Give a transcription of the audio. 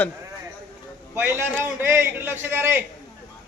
पहिला राऊंड. ए, इकडे लक्ष द्या रे.